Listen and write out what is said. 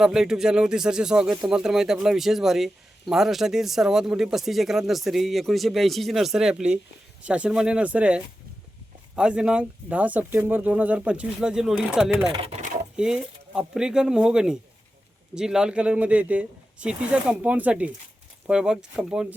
आपल्या यूट्यूब चॅनलवरती सरचे स्वागत. तुम्हाला तर माहिती आहे, आपला विशेष भारी महाराष्ट्रातील सर्वात मोठी 35 एकरात नर्सरी, 1982ची नर्सरी आहे आपली, शासनमान्य नर्सरी आहे. आज दिनांक 10 सप्टेंबर 2025ला जे लोडिंग चाललेलं आहे, हे आफ्रिकन मोहगणी जी लाल कलरमध्ये येते, शेतीच्या कंपाऊंडसाठी, फळबाग कंपाऊंड.